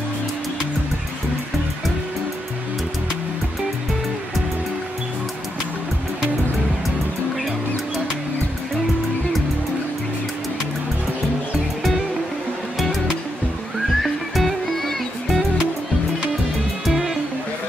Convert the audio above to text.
(no speech)